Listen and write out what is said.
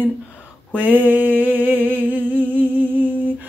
Way.